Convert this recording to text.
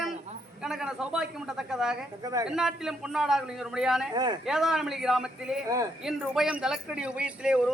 கணக்கன சௌபாக்கியம் தக்கதாக எந்நாட்டிலும் பொன்னாடாக முடியான ஏதானமொழி கிராமத்திலே இன்று உபயம் தலக்கடி உபயத்திலே ஒரு.